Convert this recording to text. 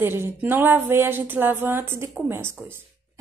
Gente, não lavei, a gente lava antes de comer as coisas.